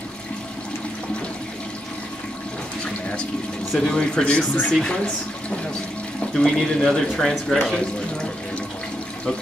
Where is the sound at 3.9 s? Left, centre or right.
Centre.